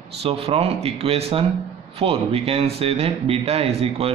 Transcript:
So from equation 4 we can say that beta is equal